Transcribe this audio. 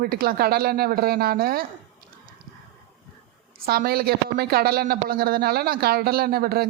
விட்டுக்கலாம். கடலெண்ணெய் விடுறேன் நான். சமையலுக்கு எப்போவுமே கடலெண்ணெய் புழங்குறதுனால நான் கடலெண்ணெய் விடுறேன்.